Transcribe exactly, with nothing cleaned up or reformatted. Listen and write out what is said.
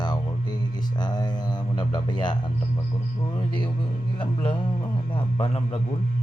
Tao di kis ay mo na bayaan ta ba gul. Oh, di ilang bla laban lang bla gul.